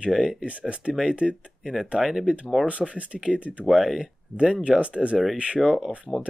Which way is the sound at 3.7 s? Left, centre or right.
Centre.